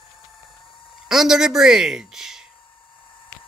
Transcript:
Under the bridge.